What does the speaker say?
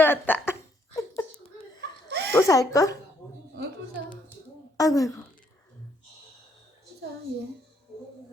일어났다. 또 잘걸? 응, 또 자. 아이고 아이고. 또 자, 얘.